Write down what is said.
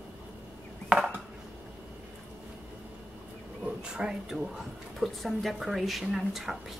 We'll try to put some decoration on top.